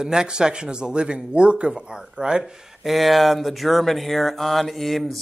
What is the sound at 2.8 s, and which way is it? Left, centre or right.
Speech, centre.